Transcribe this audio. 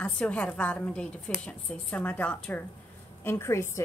I still had a vitamin D deficiency, so my doctor increased it.